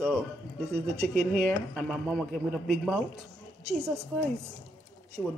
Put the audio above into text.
So this is the chicken here, and my mama gave me the big mouth. Jesus Christ. She would.